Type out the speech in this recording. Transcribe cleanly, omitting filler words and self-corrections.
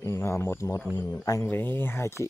Một anh với hai chị.